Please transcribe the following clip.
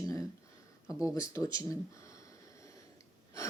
Або обесточеним.